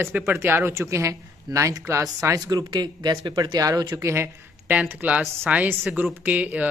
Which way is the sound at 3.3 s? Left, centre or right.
Right.